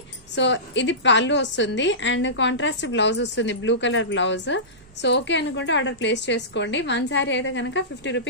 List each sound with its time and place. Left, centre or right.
0.4 s a woman's voice: left